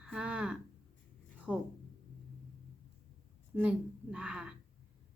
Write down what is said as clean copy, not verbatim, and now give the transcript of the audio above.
5 6 1 นะคะ